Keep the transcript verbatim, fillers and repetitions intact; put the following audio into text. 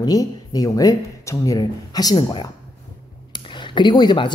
내용을 정리를 하시는 거예요. 그리고 이제 마지막.